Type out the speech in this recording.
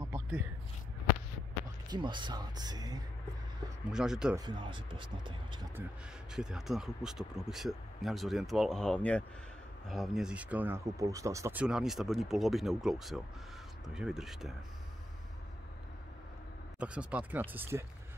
A pak ti masáci. Možná, že to je ve finále si plesnatý. Počkejte, já to na chvilku stopnu, abych se nějak zorientoval a hlavně získal nějakou polohu, stacionární stabilní polohu, abych neuklouz, jo. Takže vydržte. Tak jsem zpátky na cestě.